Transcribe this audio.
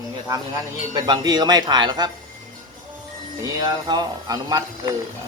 จะทำอย่างนั้นอย่างนี้เป็นบางที่ก็ไม่ถ่ายแล้วครับ อย่างนี้แล้วเขาอนุมัติเออ